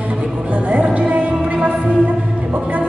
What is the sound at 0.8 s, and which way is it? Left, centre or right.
Music, right.